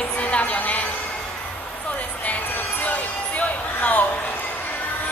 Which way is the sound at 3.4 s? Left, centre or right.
Left.